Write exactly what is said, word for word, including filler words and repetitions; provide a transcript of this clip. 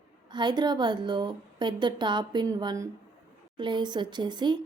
హైదరాబాద్లో పెద్ద top in one place వచ్చేసి.